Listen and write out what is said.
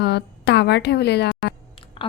तावा ठेवलेला आहे.